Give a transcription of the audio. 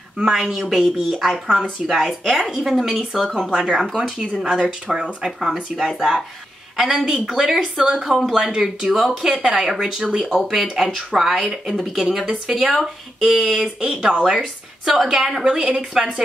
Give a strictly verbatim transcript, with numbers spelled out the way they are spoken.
My new baby, I promise you guys. And even the mini silicone blender, I'm going to use it in other tutorials, I promise you guys that. And then the glitter silicone blender duo kit that I originally opened and tried in the beginning of this video is eight dollars. So again, really inexpensive.